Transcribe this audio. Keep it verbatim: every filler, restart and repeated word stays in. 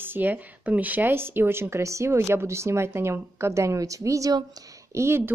Все помещаясь, и очень красиво. Я буду снимать на нем когда-нибудь видео. И